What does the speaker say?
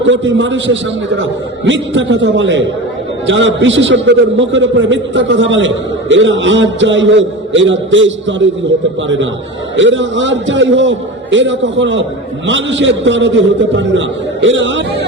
কোটি মানুষের সামনে যারা মিথ্যা কথা বলে, যারা বিশেষজ্ঞদের মুখের উপরে মিথ্যা কথা বলে, এরা আর যাই হোক এরা দেশ দরদি হতে পারে না। এরা আর যাই হোক এরা কখনো মানুষের দরদি হতে পারে না। এরা।